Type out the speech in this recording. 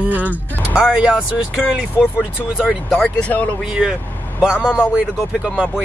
All right, you all, so it's currently 4:42. It's already dark as hell over here. But I'm on my way to go pick up my boy.